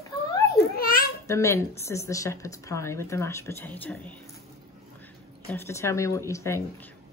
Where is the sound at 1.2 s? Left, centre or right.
Centre.